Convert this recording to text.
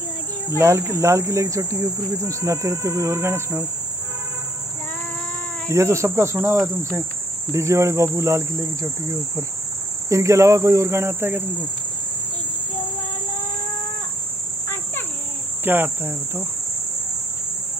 लाल किले की चोटी के ऊपर भी तुम सुनाते रहते हो, कोई और गाना सुनाओ। ये तो सबका सुना हुआ है तुमसे, डीजे वाले बाबू लाल किले की चोटी के ऊपर। इनके अलावा कोई और गाना आता है क्या तुमको? आता है। क्या आता है बताओ?